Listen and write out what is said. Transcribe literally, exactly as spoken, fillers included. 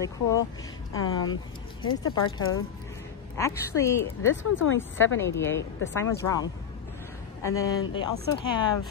Cool. Um, here's the barcode. Actually, this one's only seven eighty-eight. The sign was wrong. And then they also have